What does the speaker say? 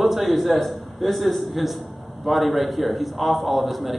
Will tell you is this. This is his body right here. He's off all of his medication.